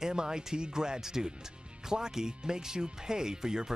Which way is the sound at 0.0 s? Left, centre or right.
Right.